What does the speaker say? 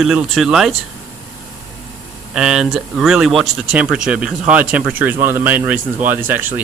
Little too late. And really watch the temperature, because high temperature is one of the main reasons why this actually